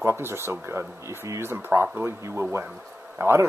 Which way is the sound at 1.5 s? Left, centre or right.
Right.